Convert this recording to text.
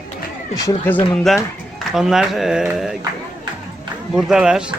Işıl kızımın da onlar buradalar.